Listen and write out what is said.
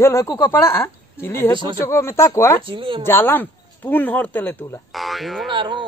ᱡᱷᱟᱹᱞ ᱦᱟᱹᱠᱩ ᱠᱚ ᱯᱟᱲᱟᱜᱼᱟ, ᱪᱤᱞᱤ ᱦᱟᱹᱠᱩ ᱪᱚᱠᱚ ᱢᱮᱛᱟ ᱠᱚᱣᱟ, ᱡᱟᱞᱟᱢ ᱯᱩᱱ ᱦᱚᱲ ᱛᱮᱞᱮ ᱛᱩᱞᱟ᱾ ᱯᱩᱱ ᱦᱚᱲ ᱟᱨᱦᱚᱸ᱾